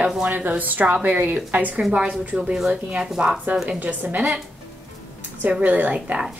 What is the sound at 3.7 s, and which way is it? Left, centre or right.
Speech, right.